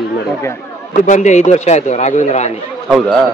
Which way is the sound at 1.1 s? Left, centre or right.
Left.